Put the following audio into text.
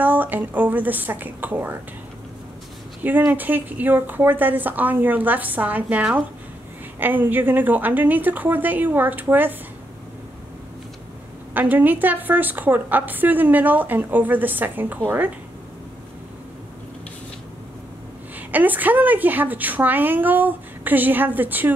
And over the second cord. You're going to take your cord that is on your left side now, and you're going to go underneath the cord that you worked with, underneath that first cord, up through the middle and over the second cord. And it's kind of like you have a triangle because you have the two